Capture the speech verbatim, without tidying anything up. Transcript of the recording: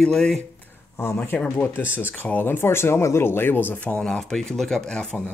Relay. Um, I can't remember what this is called. Unfortunately, all my little labels have fallen off, but you can look up F on the